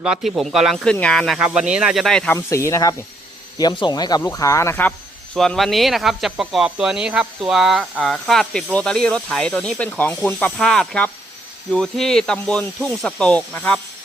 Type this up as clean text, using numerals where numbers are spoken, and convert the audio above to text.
ล็อตที่ผมกำลังขึ้นงานนะครับ วันนี้น่าจะได้ทำสีนะครับ เตรียมส่งให้กับลูกค้านะครับ ส่วนวันนี้นะครับจะประกอบตัวนี้ครับตัว คาดติดโรตารี่รถไถตัวนี้เป็นของคุณประภาสครับ อยู่ที่ตำบลทุ่งสโตกนะครับ